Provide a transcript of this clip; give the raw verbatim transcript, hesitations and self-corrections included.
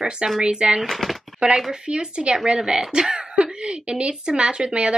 for some reason, but I refuse to get rid of it. It needs to match with my other